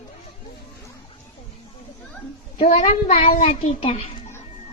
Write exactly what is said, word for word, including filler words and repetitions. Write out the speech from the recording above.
Toram Balvatika.